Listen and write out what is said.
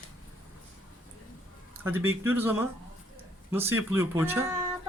Hadi bekliyoruz ama. Nasıl yapılıyor poğaça?